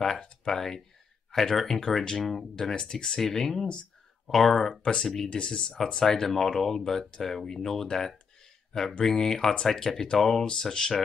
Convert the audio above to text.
path by either encouraging domestic savings, or possibly this is outside the model, but we know that bringing outside capital, such